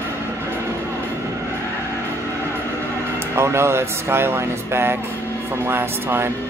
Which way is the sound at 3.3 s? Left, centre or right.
Right.